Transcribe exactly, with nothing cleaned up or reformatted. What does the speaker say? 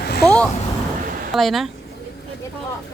ปุ๊ อะไรนะ